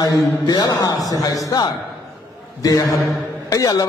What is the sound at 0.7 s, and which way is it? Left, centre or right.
A man's voice, left.